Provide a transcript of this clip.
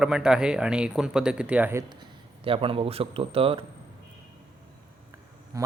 आहे आणि एकूण पदं किती आहेत ते आपण बघू शकतो. तर.